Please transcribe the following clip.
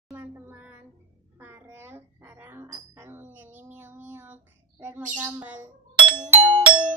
Teman-teman, Farel sekarang akan menyanyi miong-miong dan menggambar. Miong.